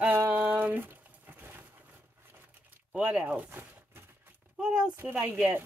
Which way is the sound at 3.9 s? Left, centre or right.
Right.